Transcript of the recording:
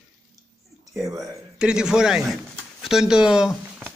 Τρίτη φορά είναι. Αυτό είναι το.